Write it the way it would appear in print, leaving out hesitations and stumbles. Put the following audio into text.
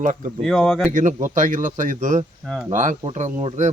ನೀವು ಅವಾಗ? ಇನ್ನೂ ಗೊತ್ತಾಗಿಲ್ಲ ಸರ್ ಇದು. ನಾನ್ ಕೊಟ್ರ ನೋಡ್ರಿ.